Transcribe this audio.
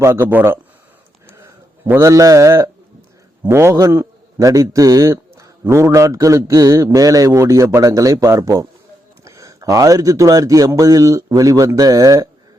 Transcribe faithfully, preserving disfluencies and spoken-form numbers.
பார்க்க போகிறோம். முதல்ல மோகன் நடித்து நூறு நாட்களுக்கு மேலே ஓடிய படங்களை பார்ப்போம். ஆயிரத்தி தொள்ளாயிரத்தி எண்பதில் வெளிவந்த.